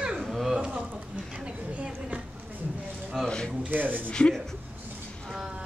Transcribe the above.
เออ ในกรุงเทพด้วยนะ เออในกรุงเทพในกรุงเทพ